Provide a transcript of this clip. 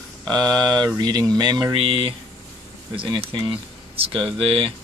Reading memory, if there's anything, let's go there.